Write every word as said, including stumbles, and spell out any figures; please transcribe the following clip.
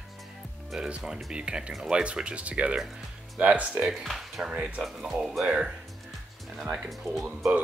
that is going to be connecting the light switches together. That stick terminates up in the hole there, and then I can pull them both.